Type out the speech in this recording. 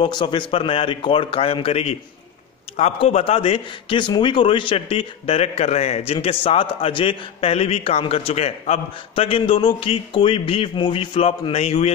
Box office पर नया record कायम करेगी। आपको बता दें कि इस मूवी को रोहित शेट्टी डायरेक्ट कर रहे हैं, जिनके साथ अजय पहले भी काम कर चुके हैं। अब तक इन दोनों की कोई भी मूवी फ्लॉप नहीं हुई है।